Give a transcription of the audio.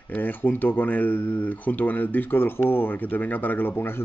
Junto con el disco del juego que te venga para que lo pongas.